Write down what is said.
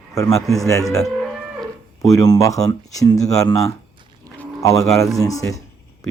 Hörmətli izləyicilər, buyurun baxın, ikinci qarına alaqara cinsi.